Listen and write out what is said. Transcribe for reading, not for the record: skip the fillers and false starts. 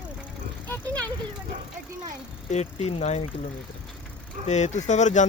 89 kilometre. 89۔ 89 kilometre. تے تسیں تاں فیر جاندے۔